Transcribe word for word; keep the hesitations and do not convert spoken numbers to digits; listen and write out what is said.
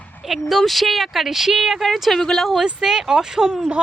একদম সেই আকারে সেই আকারে ছবিগুলো হয়েছে, অসম্ভব।